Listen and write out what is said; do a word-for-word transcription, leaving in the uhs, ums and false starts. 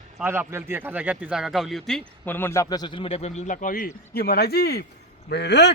आज आपल्याला ती एका जाग्यात ती जागा गावली होती, म्हणून म्हटलं आपल्या सोशल मीडिया फॅमिलीला दाखवावी की म्हणायची मेरे.